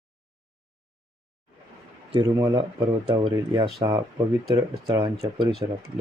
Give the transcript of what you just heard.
तिरुमला पर्वतावरील या सहा पवित्र स्थळांच्या परिसरात.